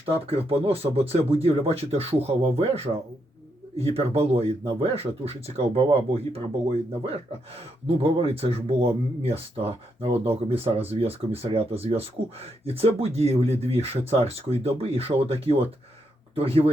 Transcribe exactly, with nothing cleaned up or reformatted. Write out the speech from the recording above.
Штаб Кирпоноса, бо це будівля, бачите, шухова вежа, гіперболоїдна вежа, дуже цікаво, була або гіперболоїдна вежа. Ну, Бровари, це ж було місто народного комісара зв'язку, комісаріату зв'язку. І це будівлі дві ще царської доби, і що отакі от торгівельні.